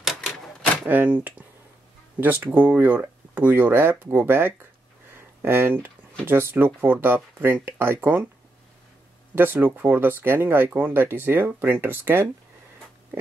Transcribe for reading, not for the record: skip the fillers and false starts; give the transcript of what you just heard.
And just go to your app, go back and just look for the print icon. Just look for the scanning icon that is here, printer scan.